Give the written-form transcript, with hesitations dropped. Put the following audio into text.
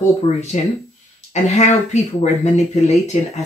Corporation and how people were manipulating a